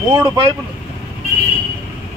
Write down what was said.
3 పైపులు.